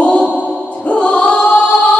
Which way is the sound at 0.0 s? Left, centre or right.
Left.